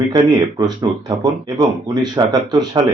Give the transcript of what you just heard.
ভূমিকা নিয়ে প্রশ্ন উত্থাপন এবং 1971 সালে।